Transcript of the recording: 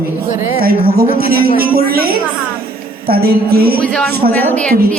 তাই ভগবতী দেবী কি করলেন? তাদেরকে সজাগ করে।